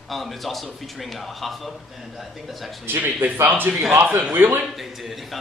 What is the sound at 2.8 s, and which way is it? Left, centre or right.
Speech, right.